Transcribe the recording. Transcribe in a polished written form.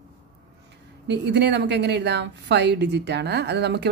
ഇനി ഇതിനെ നമുക്ക് എങ്ങനെ എഴുതാം? 5 ഡിജിറ്റ് ആണ്. അത് നമുക്ക്.